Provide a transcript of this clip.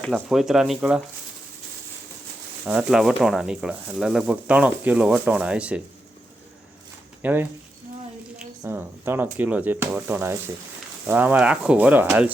આટલા ફોતરા નીકળ્યા અને આટલા વટોણા નીકળ્યા, એટલે લગભગ 3 કિલો વટોણા હશે હવે. હા, 3 કિલો જેટલા વટોણા હશે. હવે અમારે આખું વરસ હાલ.